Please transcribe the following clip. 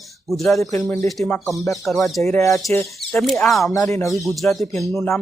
Gujarati film ઇન્ડસ્ટ્રીમાં comeback કરવા જઈ રહ્યા છે. તેમની આ આવનારી નવી ગુજરાતી ફિલ્મનું નામ.